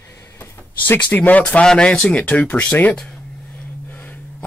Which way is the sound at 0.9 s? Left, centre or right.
Left.